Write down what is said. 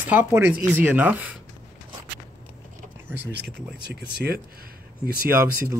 Top one is easy enough. Let me just get the light so you can see it. You can see obviously the